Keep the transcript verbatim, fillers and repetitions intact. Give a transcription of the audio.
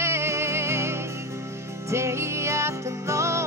Day after long.